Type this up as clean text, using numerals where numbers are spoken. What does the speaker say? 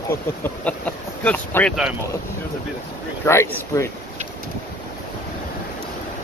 Good spread though, Mike. It was a bit of spread. Great spread.